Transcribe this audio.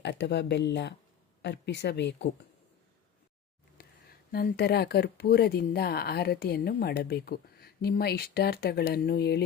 ಅಥವಾ ಬೆಲ್ಲ ಅರ್ಪಿಸಬೇಕು. ನಂತರ ಕರ್ಪೂರದಿಂದ ಆರತಿಯನ್ನು ಮಾಡಬೇಕು. ನಿಮ್ಮ ಇಷ್ಟಾರ್ಥಗಳನ್ನು ಹೇಳಿ.